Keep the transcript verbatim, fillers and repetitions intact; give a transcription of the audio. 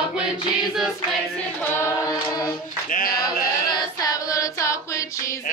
With Jesus makes it fun. Now let us have a little talk with Jesus.